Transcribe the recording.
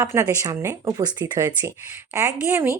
আপনাদের সামনে উপস্থিত হয়েছি। একঘেয়েমি।